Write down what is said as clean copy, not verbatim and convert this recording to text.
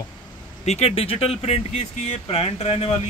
ठीक है, digital print की इसकी ये पैंट रहने वाली।